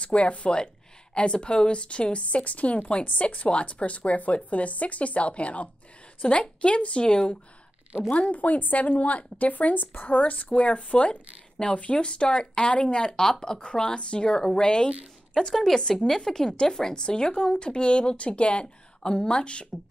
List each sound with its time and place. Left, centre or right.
0.0 s a woman's voice: left
6.2 s speech: left
6.6 s speech: left
7.1 s speech: left
8.1 s speech: left
10.6 s a woman's voice: left; by 13.6 s centre
13.9 s speech: left
14.3 s speech: left
15.5 s a woman's voice: centre
16.9 s speech: left